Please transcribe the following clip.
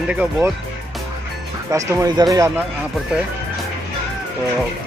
का बहुत कस्टमर इधर ही आना पड़ता है। तो।